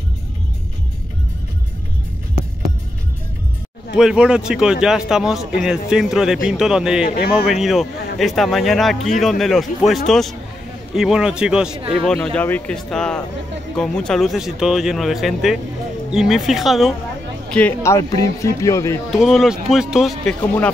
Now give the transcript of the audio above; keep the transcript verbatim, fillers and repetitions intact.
Pues bueno, chicos, ya estamos en el centro de Pinto, donde hemos venido esta mañana, aquí donde los puestos. Y bueno, chicos, eh, bueno, ya veis que está con muchas luces y todo lleno de gente. Y me he fijado que al principio de todos los puestos, que es como una